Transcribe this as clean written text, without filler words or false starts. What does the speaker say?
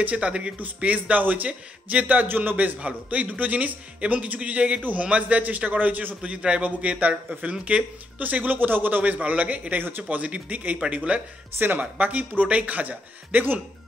তাদেরকে একটু স্পেস দেওয়া হয়েছে, যে তার জন্য বেশ ভালো। তো এই দুটো জিনিস, এবং কিছু কিছু জায়গায় একটু হোমাজ দেওয়ার চেষ্টা করা হয়েছে সত্যজিৎ রায়বাবুকে, তার ফিল্মকে, তো সেগুলো কোথাও কোথাও বেশ ভালো লাগে। এটাই হচ্ছে পজিটিভ দিক এই পার্টিকুলার সিনেমার। বাকি পুরোটাই খাজা। দেখুন।